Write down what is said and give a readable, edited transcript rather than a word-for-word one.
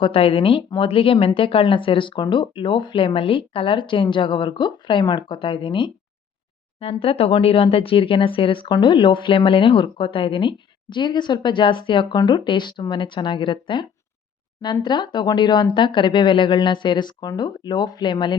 ಇದ್ದೀನಿ. ಮೊದಲಿಗೆ ಮೆಂತ್ಯಕಾಳನ್ನ ಸೇರಿಸ್ಕೊಂಡು ಲೋ ಫ್ಲೇಮಲ್ಲಿ ಕಲರ್ ಚೇಂಜ್ ಆಗೋವರೆಗೂ ಫ್ರೈ ಮಾಡ್ಕೋತಾ ಇದ್ದೀನಿ. ನಂತರ ತೊಗೊಂಡಿರುವಂಥ ಜೀರಿಗೆನ ಸೇರಿಸ್ಕೊಂಡು ಲೋ ಫ್ಲೇಮಲ್ಲೇ ಹುರ್ಕೋತಾ ಇದ್ದೀನಿ. ಜೀರಿಗೆ ಸ್ವಲ್ಪ ಜಾಸ್ತಿ ಹಾಕ್ಕೊಂಡ್ರು ಟೇಸ್ಟ್ ತುಂಬಾ ಚೆನ್ನಾಗಿರುತ್ತೆ. ನಂತರ ತೊಗೊಂಡಿರೋವಂಥ ಕರಿಬೇವು ಎಲೆಗಳನ್ನ ಸೇರಿಸ್ಕೊಂಡು ಲೋ ಫ್ಲೇಮಲ್ಲಿ.